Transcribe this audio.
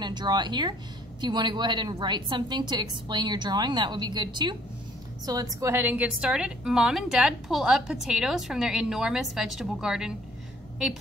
And draw it here. If you want to go ahead and write something to explain your drawing, that would be good too. So let's go ahead and get started. Mom and Dad pull up potatoes from their enormous vegetable garden. A